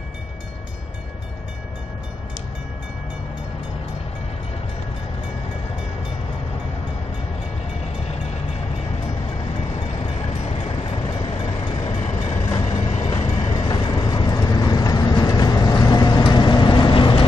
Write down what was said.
(no speech)